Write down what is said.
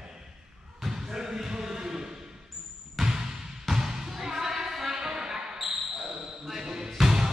17-22. Are you setting front row or back row? Like.